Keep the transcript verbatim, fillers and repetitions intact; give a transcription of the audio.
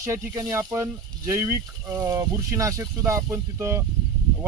अशा ठिकाणी आपण जैविक अ, बुरशीनाशक सुद्धा आपण तिथं.